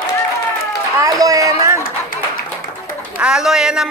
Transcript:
Άλλο ένα. Άλλο ένα.